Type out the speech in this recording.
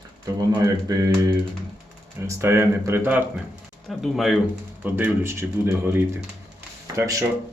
То воно якби стає непридатне. Та думаю, подивлюсь, чи буде горіти. Так що.